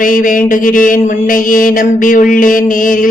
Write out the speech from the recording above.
வேண்டுகிறேன் முன்னையே நம்பியுள்ளேன் நேரில்.